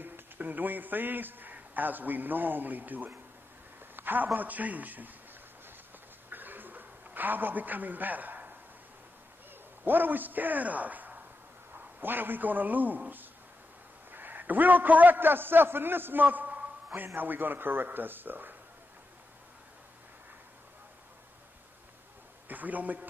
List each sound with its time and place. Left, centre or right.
0.0 s a man's voice: right
6.3 s a sound: right
9.8 s a man's voice: right
14.1 s a man's voice: right
22.5 s a man's voice: right